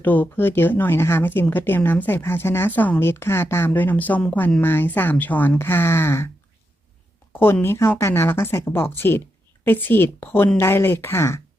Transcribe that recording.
รูพืชเยอะหน่อยนะคะแม่จิมก็เตรียมน้ำใส่ภาชนะ2 ลิตรค่ะ ตามด้วยน้ำส้มควันไม้3ช้อนค่ะ คนให้เข้ากันนะแล้วก็ใส่กระบอกฉีด ไปฉีดพ่นได้เลยค่ะ